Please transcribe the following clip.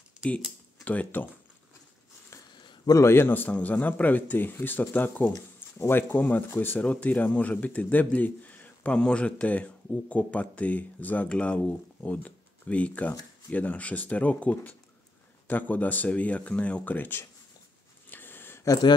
I to je to. Vrlo jednostavno za napraviti. Isto tako ovaj komad koji se rotira može biti deblji, pa možete ukopati za glavu od vijka jedan šesterokut, tako da se vijak ne okreće. Eto, ja